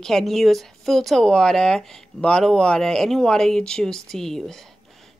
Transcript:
You can use filter water, bottled water, any water you choose to use.